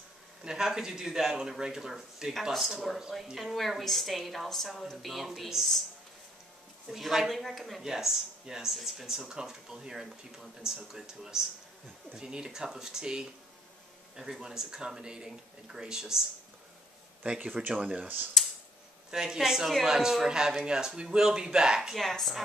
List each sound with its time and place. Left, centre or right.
0.4 s a woman's voice: centre
6.9 s a woman's voice: centre
17.2 s speech: right
18.0 s speech: right
19.0 s speech: centre
21.9 s a woman's voice: centre